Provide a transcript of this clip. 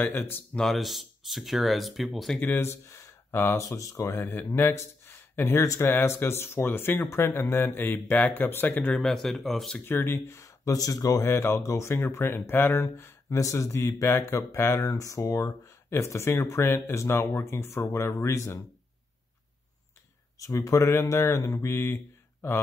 It's not as secure as people think it is. So just go ahead and hit next. And here it's going to ask us for the fingerprint and then a backup secondary method of security. Let's just go ahead. I'll go fingerprint and pattern. And this is the backup pattern for if the fingerprint is not working for whatever reason. So we put it in there and then we